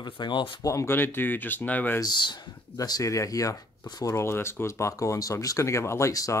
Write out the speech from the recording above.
Everything off. What I'm going to do just now is this area here before all of this goes back on. So I'm just going to give it a light sand.